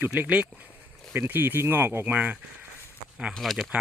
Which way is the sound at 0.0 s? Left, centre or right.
Right.